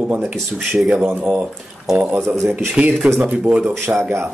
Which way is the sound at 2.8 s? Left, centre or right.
Right.